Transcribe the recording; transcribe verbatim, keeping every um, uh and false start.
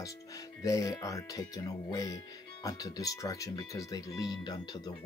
They are taken away unto destruction because they leaned unto the